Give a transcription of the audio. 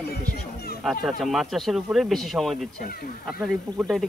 আমি বেশি সময় দিই। আচ্ছা আচ্ছা, মাছ চাষের উপরে বেশি সময় দিচ্ছেন। আপনার এই পুকুরটা এটা